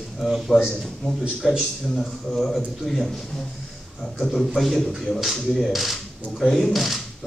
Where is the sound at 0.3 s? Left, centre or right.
Centre.